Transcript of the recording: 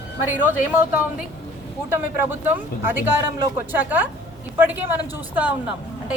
మరి ఈరోజు ఏమవుతా ఉంది? కూటమి ప్రభుత్వం అధికారంలోకి వచ్చాక ఇప్పటికే మనం చూస్తూ ఉన్నాం. అంటే